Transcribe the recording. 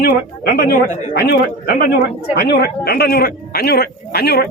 500 200 500 200 500 200 500 500.